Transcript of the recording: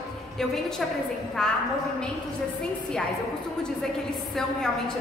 Eu venho te apresentar movimentos essenciais. Eu costumo dizer que eles são realmente